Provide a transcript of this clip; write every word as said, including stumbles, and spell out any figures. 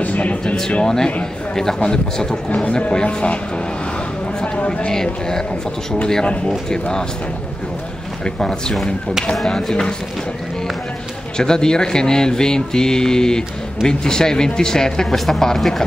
Di manutenzione, e da quando è passato il comune poi hanno fatto, hanno fatto più niente, ecco, hanno fatto solo dei rabbocchi e basta, ma proprio riparazioni un po' importanti non è stato fatto niente. C'è da dire che nel ventisei ventisette questa parte è caduta.